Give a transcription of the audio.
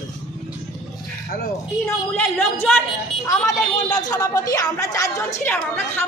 তৃণমূলের লোকজন, আমাদের মন্ডল সভাপতি, আমরা চারজন ছিলাম, আমরা খাবার।